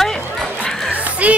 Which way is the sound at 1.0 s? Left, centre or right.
Right.